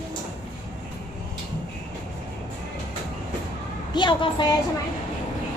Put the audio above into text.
พี่เอากาแฟใช่ไหม?